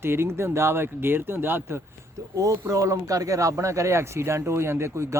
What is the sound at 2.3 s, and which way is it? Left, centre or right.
Speech, right.